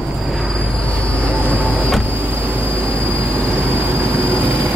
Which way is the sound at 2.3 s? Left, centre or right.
Right.